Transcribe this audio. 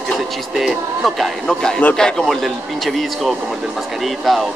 Ese chiste no cae, no cae. No cae como el del pinche Visco, como el del Mascarita o